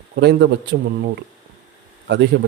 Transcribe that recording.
குறைந்தபட்சம் 300, அதிகபட்சம்.